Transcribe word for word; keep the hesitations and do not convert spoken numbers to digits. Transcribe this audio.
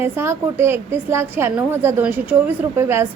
सहा कोटी एकतीस लाख शहाण्णव हजार दोनशे चोवीस रुपये व्याज.